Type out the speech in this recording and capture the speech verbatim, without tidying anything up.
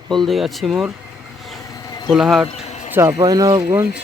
হলদিগাছি মোড়, ভোলাহাট, চাঁপাইনবাবগঞ্জ।